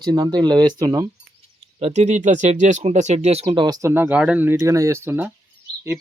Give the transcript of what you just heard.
వచ్చిందంతా ఇలా వేస్తున్నాం. ప్రతిదీ ఇట్లా సెట్ చేసుకుంటా సెట్ చేసుకుంటా వస్తున్నా. గార్డెన్ నీట్గానే చేస్తున్నా. ఈ.